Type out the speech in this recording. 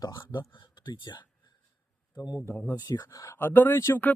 Птах, да? Птиця. Тому да, на всіх. А до речі, в